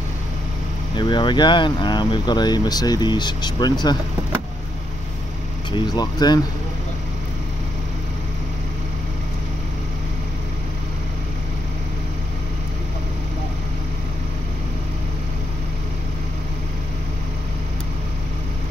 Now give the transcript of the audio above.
Here we are again, and we've got a Mercedes Sprinter. Keys locked in.